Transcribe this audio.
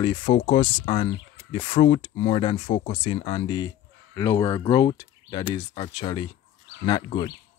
Focus on the fruit more than focusing on the lower growth. That is actually not good.